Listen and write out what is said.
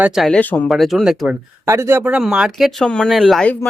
চাইলে সোমবারের জন্য দেখতে পারেন। আর যদি আপনারা মার্কেট মানে লাইভ।